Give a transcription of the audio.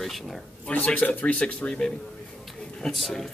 There. 363 maybe? Let's see.